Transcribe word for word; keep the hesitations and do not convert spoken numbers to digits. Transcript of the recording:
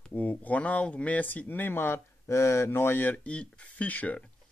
O Ronaldo, Messi, Neymar, uh, Neuer e Fischer.